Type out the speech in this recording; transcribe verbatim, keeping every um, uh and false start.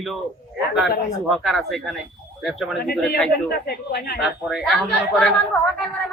Hawker, কিছু hawker আছে এখানে ব্যবসা বাণিজ্য করে খাইতো। তারপরে এখন মনে করেন।